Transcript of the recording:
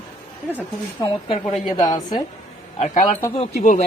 ঠিক আছে, খুবই চমৎকার করে ইয়ে দেওয়া আছে। আর কালারটা তো কি বলবো।